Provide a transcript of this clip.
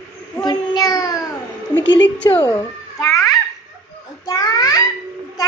তুমি কি লিখছো? এটা।